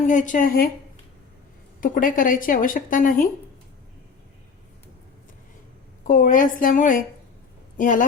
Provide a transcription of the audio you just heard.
घ्यायचे आहे, तुकडे करायची आवश्यकता नाही. कोवळे असल्यामुळे याला.